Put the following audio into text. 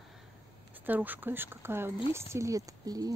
Старушка, видишь, какая, 200 лет, блин.